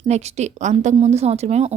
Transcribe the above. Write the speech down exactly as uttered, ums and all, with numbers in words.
Next అంతకుముందు సంవత్సరమేమో.